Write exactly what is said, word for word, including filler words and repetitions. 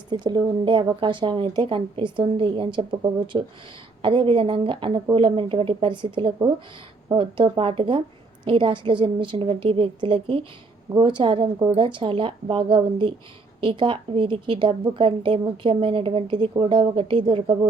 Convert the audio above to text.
పరిస్థితులు ఉండే అవకాశం అయితే కనిపిస్తుంది అని చెప్పుకోవచ్చు. అదేవిధంగా అనుకూలమైనటువంటి పరిస్థితులకు తో పాటుగా ఈ రాశిలో జన్మించినటువంటి వ్యక్తులకి గోచారం కూడా చాలా బాగా ఉంది. ఇక వీరికి డబ్బు కంటే ముఖ్యమైనటువంటిది కూడా ఒకటి దొరకబో.